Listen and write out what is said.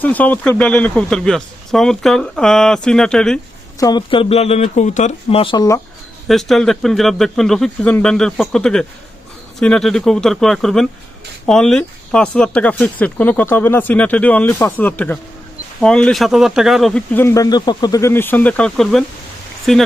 চমৎকার ব্লাডলাইনের কবুতর বিয়ার্স, চমৎকার চীনা টেডি, চমৎকার ব্লাডলাইনের কবুতর, মাশাল্লাহ। স্টাইল দেখবেন, গ্রাফ দেখবেন। রফিক পিজন ব্যান্ডের পক্ষ থেকে চীনা টেডি কবুতর ক্রয় করবেন অনলি 5000 টাকা ফিক্সড, কোনো কথা হবে না। চীনা টেডি অনলি 5000 টাকা, অনলি 7000 টাকা। রফিক পিজন ব্র্যান্ডের পক্ষ থেকে নিঃসন্দেহে কালেক্ট করবেন চীনা।